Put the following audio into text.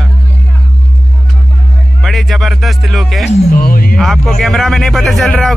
बड़े जबरदस्त लोग है। तो आपको कैमरा में नहीं पता चल रहा।